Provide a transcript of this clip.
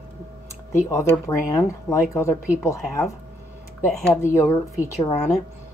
The other brand, like other people have, that have the yogurt feature on it.